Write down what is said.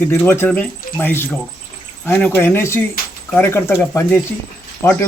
నిర్వచనమే మహేష్ గౌడ్. ఆయన ఒక ఎన్ఎస్సి కార్యకర్తగా పనిచేసి పార్టీ.